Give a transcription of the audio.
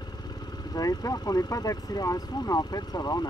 J'avais peur qu'on n'ait pas d'accélération, mais en fait ça va, on a